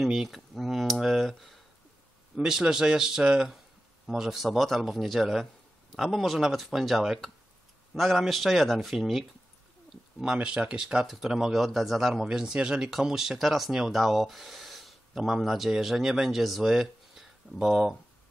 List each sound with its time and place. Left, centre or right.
0.0 s a sound: centre
2.3 s speech: centre
4.3 s speech: centre
10.2 s speech: centre
12.3 s speech: centre